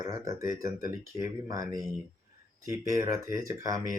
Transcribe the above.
Ratate cantalikkhe vimāne, dīpe raṭṭhe ca gāme